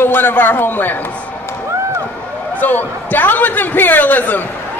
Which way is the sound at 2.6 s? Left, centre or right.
Left.